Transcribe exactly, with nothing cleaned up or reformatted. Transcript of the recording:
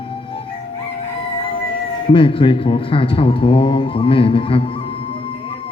แม่เคยขอค่าเช่าท้องของแม่ไหมครับ